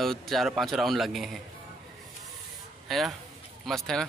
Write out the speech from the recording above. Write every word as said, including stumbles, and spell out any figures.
चारों पांचों राउंड लगे हैं, है ना, मस्त है ना।